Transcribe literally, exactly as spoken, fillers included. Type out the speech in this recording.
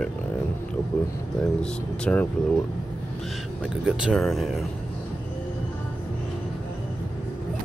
Man, hope things turn for the make a good turn here.